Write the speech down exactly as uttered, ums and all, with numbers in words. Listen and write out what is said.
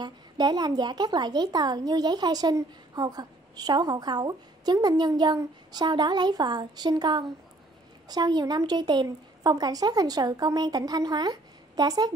để làm giả các loại giấy tờ như giấy khai sinh, hộ sổ hộ khẩu, chứng minh nhân dân, sau đó lấy vợ, sinh con. Sau nhiều năm truy tìm, Phòng Cảnh sát Hình sự Công an tỉnh Thanh Hóa đã xác.